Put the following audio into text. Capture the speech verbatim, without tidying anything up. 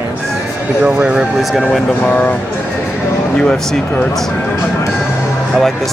The girl Rhea Ripley's gonna win tomorrow. U F C cards. I like this.